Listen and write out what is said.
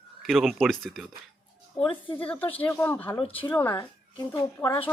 কীরকম পরিস্থিতি ওদের? পরিস্থিতিটা তো সেরকম ভালো ছিল না, কিন্তু ও পড়াশোনা।